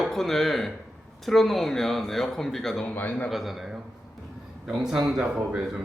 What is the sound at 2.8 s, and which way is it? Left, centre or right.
Speech, centre.